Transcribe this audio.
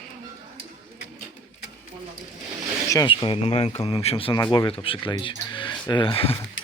Ciężko jedną ręką, musiałem sobie na głowie to przykleić.